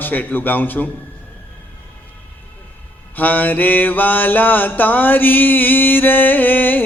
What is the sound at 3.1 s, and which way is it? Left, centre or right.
Mantra, left.